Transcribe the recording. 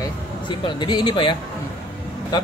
Simple. Jadi ini Pak ya.